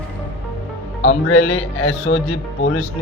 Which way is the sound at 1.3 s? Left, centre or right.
Left.